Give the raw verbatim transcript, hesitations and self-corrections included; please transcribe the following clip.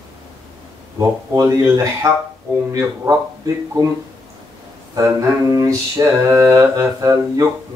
وقل الحق من ربكم فمن شاء فليؤمن.